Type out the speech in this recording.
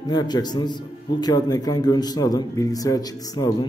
Ne yapacaksınız? Bu kağıdın ekran görüntüsünü alın, bilgisayar çıktısını alın.